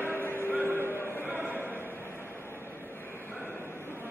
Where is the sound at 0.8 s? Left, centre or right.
Left.